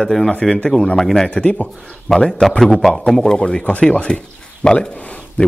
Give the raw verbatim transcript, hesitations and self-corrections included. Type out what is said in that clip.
A tener un accidente con una máquina de este tipo, ¿vale? Estás preocupado, ¿cómo coloco el disco? ¿Así o así? ¿Vale? De